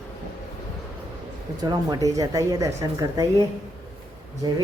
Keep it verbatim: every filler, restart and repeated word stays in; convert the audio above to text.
તો ચલો, મઢે જતા આવીએ, દર્શન કરતા આવીએ. જય.